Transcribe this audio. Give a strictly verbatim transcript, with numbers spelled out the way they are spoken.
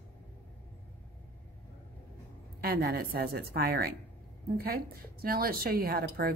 And then it says it's firing. Okay, so now let's show you how to program.